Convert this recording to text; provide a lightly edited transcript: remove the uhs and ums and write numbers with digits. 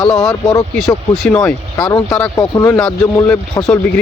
ভালো হওয়ার পরও কৃষক খুশি নয়, কারণ তারা কখনোই ন্যায্য মূল্যে ফসল বিক্রি।